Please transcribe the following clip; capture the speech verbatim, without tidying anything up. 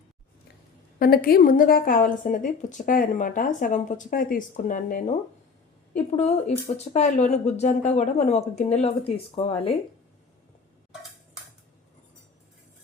మనకి ముందుగా కావాల్సినది పుచ్చకాయ అనమాట. సగం పుచ్చకాయ తీసుకున్నాను నేను. ఇప్పుడు ఈ పుచ్చకాయలోని గుజ్జంతా కూడా మనం ఒక గిన్నెలోకి తీసుకోవాలి.